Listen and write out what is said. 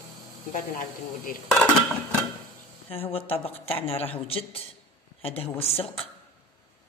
من بعد نعاود نولي لكم. ها هو الطبق تاعنا راه وجد، هذا هو السلق.